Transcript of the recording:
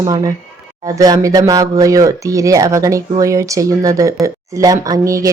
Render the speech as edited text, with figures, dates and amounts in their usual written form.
അത് അമിതമാകുകയോ തീരെ അവഗണിക്കുകയോ ചെയ്യുന്നത് ഇസ്ലാം.